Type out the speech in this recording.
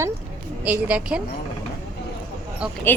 এই যে দেখেন, ওকে। এই।